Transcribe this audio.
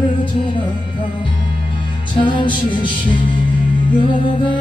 도망가 잠시 쉬어가.